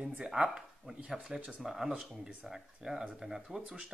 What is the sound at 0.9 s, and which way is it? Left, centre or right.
Speech, right.